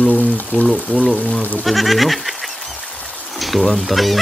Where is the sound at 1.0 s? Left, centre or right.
Centre.